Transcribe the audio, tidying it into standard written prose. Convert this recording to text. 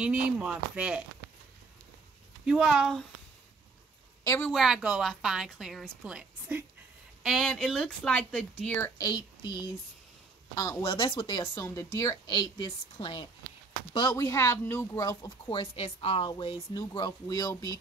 Mini Mauvette. You all, everywhere I go, I find clearance plants. And it looks like the deer ate these. Well, that's what they assumed. The deer ate this plant. But we have new growth, of course, as always. New growth will be